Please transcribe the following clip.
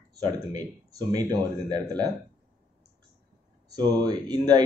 So அடுத்து mat. So மேட்டும் வருது இந்த இடத்துல. ஸோ இந்த